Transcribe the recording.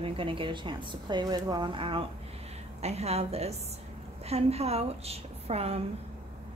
Even going to get a chance to play with while I'm out. I have this pen pouch from